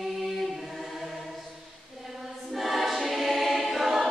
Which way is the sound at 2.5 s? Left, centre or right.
Centre.